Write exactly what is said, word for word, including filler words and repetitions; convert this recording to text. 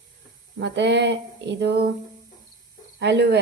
ಮತ್ತು ಇದು ಅಲೋವೆರಾ.